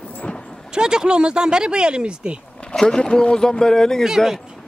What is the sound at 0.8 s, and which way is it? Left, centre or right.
Speech, centre.